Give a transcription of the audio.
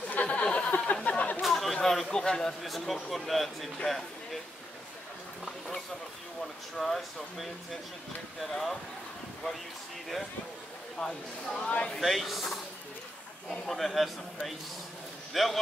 Show you how to crack this coconut in half, okay? I know some of you want to try, so pay attention, check that out. What do you see there? Eyes. A face. Coconut has a face. There